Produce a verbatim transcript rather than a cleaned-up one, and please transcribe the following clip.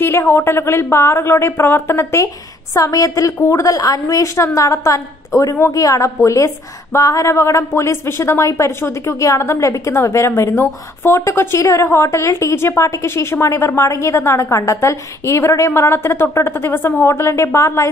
കൊച്ചിയിലെ ഹോട്ടലുകളിൽ ബാറുകളുടെ പ്രവർത്തനത്തെ സമയത്തിൽ കൂടുതൽ അന്വേഷണം നടത്താൻ ഒരുങ്ങുകയാണ് പോലീസ്. വാഹനാപകടം പോലീസ് വിശദമായി പരിശോധിക്കുകയാണെന്നും ലഭിക്കുന്ന വിവരം വരുന്നു. ഫോർട്ട് കൊച്ചിയിലെ ഒരു ഹോട്ടലിൽ ടി ജെ പാർട്ടിക്ക് ശേഷമാണ് ഇവർ മടങ്ങിയതെന്നാണ് കണ്ടെത്തൽ. ഇവരുടെ മരണത്തിന് തൊട്ടടുത്ത ദിവസം ഹോട്ടലിന്റെ ബാർ.